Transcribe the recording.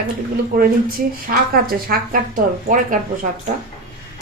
কাটাকুটিগুলো করে নিচ্ছি। শাক আছে, শাক কাটতে হবে, পরে কাটবো শাকটা।